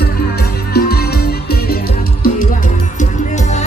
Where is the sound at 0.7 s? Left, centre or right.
Left.